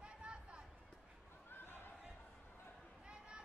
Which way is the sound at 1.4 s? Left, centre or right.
Left.